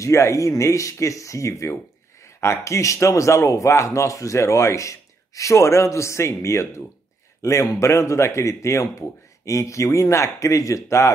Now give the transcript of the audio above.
Dia inesquecível. Aqui estamos a louvar nossos heróis, chorando sem medo, lembrando daquele tempo em que o inacreditável.